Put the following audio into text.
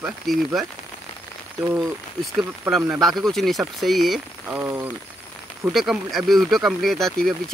पर, टीवी पर, तो इसके प्रॉब्लम है, बाकी कुछ नहीं, सब सही है। और हुटो कंपनी, अभी हुटो कंपनी का था टीवी अभी।